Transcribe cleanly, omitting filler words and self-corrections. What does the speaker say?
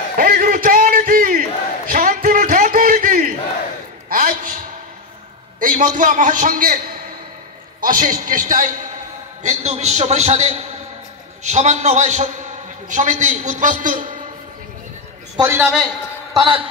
হরিগুরু চাঁদ কি, শান্তনু ঠাকুর কি। আজ এই মতুয়া মহাসংঘের অশেষ চেষ্টায় হিন্দু বিশ্ব পরিষদের সমন্বয় সমিতি উদ্বস্তুর পরিণামে তারা।